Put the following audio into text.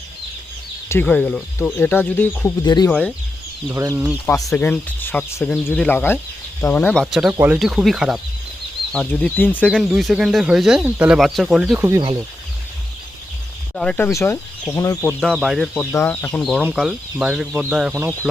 ঠিক হয়ে গেল। তো এটা যদি খুব দেরি হয়, ধরেন 5 সেকেন্ড 7 সেকেন্ড যদি লাগায়, তার মানে বাচ্চাটার কোয়ালিটি খুবই খারাপ। আর যদি 3 সেকেন্ড 2 সেকেন্ডে হয়ে যায়, তাহলে বাচ্চার কোয়ালিটি খুবই ভালো। আরেকটা বিষয়, কখনোই পর্দা, বাইরের পর্দা, এখন গরমকাল, বাইরের পর্দা এখনও খোলা।